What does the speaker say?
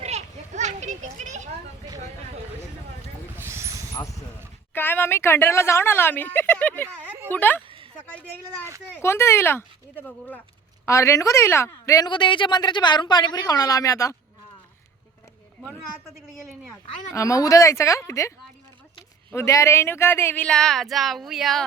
काय मामी, खंडेराला जाऊन आलो आम्ही. कुठं? सकाळी देवीला जायचंय. कोणत्या देवीला? इथे भगूरला. रेणुका देवीला. रेणुका देवीच्या मंदिराच्या बाहेरून पाणीपुरी खाऊन आलो आम्ही आता. म्हणून आता तिकडे गेले नाही आज. मग उद्या जायचं का तिथे? उद्या रेणुका देवीला जाऊया.